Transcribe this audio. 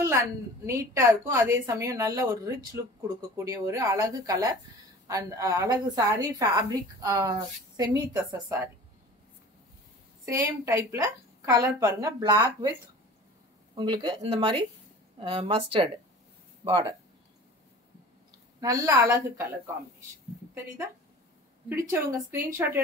And நீட்டா இருக்கும். அதே சமயம் நல்ல ஒரு ரிச் லுக் கொடுக்கக்கூடிய ஒரு அழகு கலர் அண்ட் அழகு sorry. Fabric semi tussar sorry. Same டைப்ல கலர் பாருங்க. பிளாக் வித் உங்களுக்கு இந்த மாதிரி மஸ்டர்டு பார்டர். நல்ல அழகு கலர் காம்பினேஷன் தெரியுதா? பிடிச்சவங்க ஸ்கிரீன்ஷாட்.